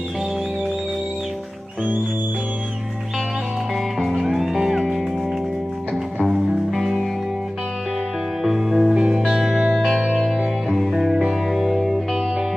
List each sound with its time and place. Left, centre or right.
4.0 s music: centre
6.1 s music: centre
8.5 s music: centre
9.0 s music: centre
9.3 s music: centre